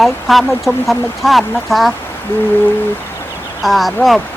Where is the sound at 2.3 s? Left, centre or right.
Left.